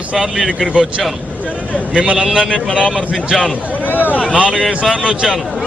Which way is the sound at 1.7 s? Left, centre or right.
Right.